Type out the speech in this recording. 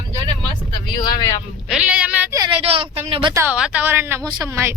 જો ને, મસ્ત વ્યૂ આવે આમ. એટલે જ અમે અત્યારે જો તમને બતાવો વાતાવરણના મોસમમાં.